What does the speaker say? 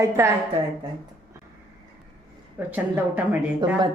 ಆಯ್ತಾ? ಆಯ್ತು ಆಯ್ತು ಆಯ್ತು. ಚಂದ ಊಟ ಮಾಡಿ, ಆಯ್ತಾ? ತುಂಬ.